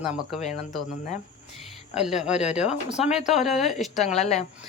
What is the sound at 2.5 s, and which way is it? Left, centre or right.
Speech, left.